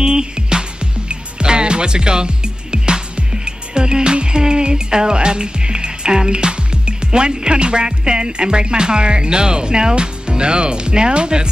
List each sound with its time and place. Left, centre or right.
0.0 s music: right